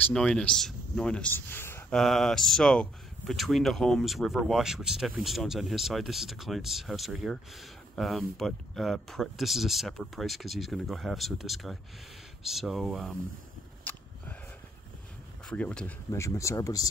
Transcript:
Neuennis. So between the homes, river wash with stepping stones on his side. This is the client's house right here. But this is a separate price because he's going to go halves with this guy. So I forget what the measurements are, but it's